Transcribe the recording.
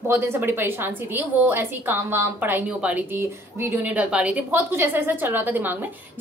बहुत दिन से बड़ी परेशान सी थी, वो ऐसी काम वाम, पढ़ाई नहीं हो पा रही थी, वीडियो नहीं डल पा रही थी, बहुत कुछ ऐसा ऐसा चल रहा था दिमाग में।